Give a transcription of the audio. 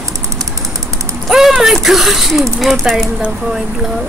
Oh my gosh, we both are in the void, lol.